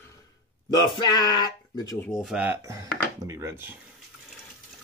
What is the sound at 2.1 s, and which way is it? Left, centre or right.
Speech, centre.